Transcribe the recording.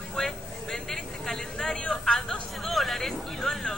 Fue vender este calendario a $12 y lo han logrado.